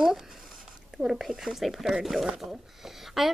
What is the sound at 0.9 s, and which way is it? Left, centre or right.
Speech, centre.